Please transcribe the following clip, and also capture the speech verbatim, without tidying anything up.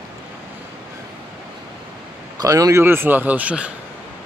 Kanyonu görüyorsunuz arkadaşlar.